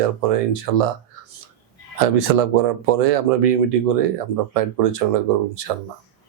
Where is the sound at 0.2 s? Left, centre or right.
Right.